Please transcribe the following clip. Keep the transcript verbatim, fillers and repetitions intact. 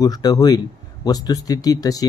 गोष्ट होईल. वस्तुस्थिती तशी.